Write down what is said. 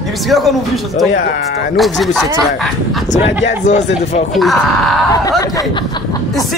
Ibisigaye ko nuvyishe. Oya, n'uvyibushe turarya zose, dupfa kubita. Okay.